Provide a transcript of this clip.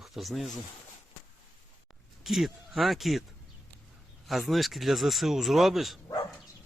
Хто знизу. Кіт, а кіт? А знижки для ЗСУ зробиш?